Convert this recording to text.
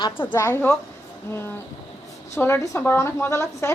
আচ্ছা যাই হোক, 16 ডিসেম্বর অনেক মজা লাগতেছে।